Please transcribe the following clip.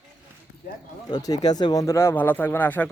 তো ঠিক আছে বন্ধুরা, ভালো থাকবেন আশা।